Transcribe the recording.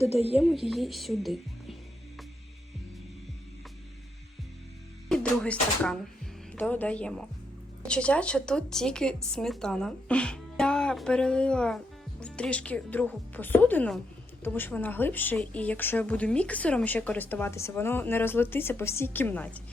Додаємо її сюди. І другий стакан додаємо. Відчуття, що тут тільки сметана. Я перелила в трішки другу посудину, тому що вона глибша, і якщо я буду міксером ще користуватися, воно не розлетиться по всій кімнаті.